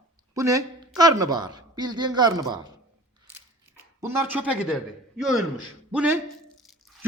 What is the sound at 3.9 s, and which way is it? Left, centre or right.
A man's voice, centre.